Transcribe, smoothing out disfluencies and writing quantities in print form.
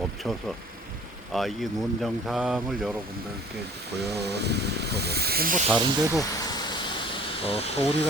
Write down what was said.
멈춰서 이 논정상을 여러분들께 보여드리고 싶어서, 뭐 다른 데도 서울이라.